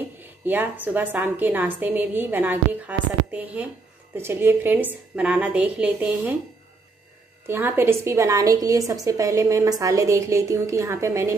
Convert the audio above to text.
या सुबह शाम के नाश्ते में भी बना के खा सकते हैं। तो चलिए फ्रेंड्स, बनाना देख लेते हैं। तो यहाँ पे रेसिपी बनाने के लिए सबसे पहले मैं मसाले देख लेती हूँ कि यहाँ पे मैंने